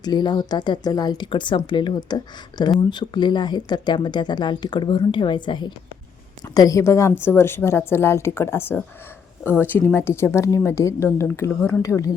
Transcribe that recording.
धुतलेला होता, त्यातलं लाल तिखट संपलेलं होतं, तर धुवून सुकलेलं आहे. तर त्यामध्ये आता लाल तिखट भरून ठेवायचं आहे. तर हे बघा, आमचं वर्षभराचं लाल तिखट असं चिनी मातीच्या बरणीमध्ये 2-2 किलो भरून ठेवलेलं.